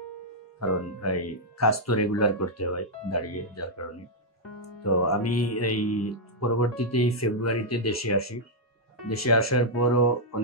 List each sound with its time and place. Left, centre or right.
0.6 s speech: left